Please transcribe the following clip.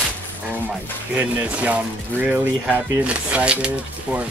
Oh my goodness, y'all, I'm really happy and excited for